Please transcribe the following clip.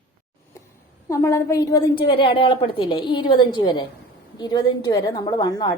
നമ്മളതിപ്പോൾ 20 inch വരെ അടയാളപ്പെടുത്തിയില്ലേ? ഈ 20 inch വരെ നമ്മൾ വണ്ണം.